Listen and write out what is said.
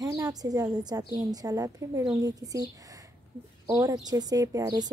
बहन आपसे इजाज़त चाहती हूँ, इंशाल्लाह फिर मिलूँगी किसी और अच्छे से प्यारे से।